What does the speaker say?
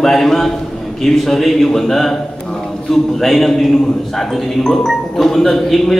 बारेमा केबी सरले योभन्दा त्यो राजीनामा दिनु 7 गते दिनुभयो, त्योभन्दा एक महिना।